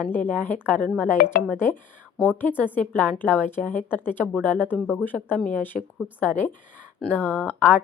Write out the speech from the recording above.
आणलेले आहेत, कारण मला याच्यामध्ये मोठेच असे प्लांट लावायचे आहेत. तर त्याच्या बुडाला तुम्ही बघू शकता, मी असे खूप सारे 8.